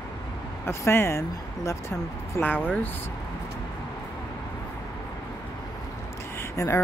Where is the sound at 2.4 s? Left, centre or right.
Left.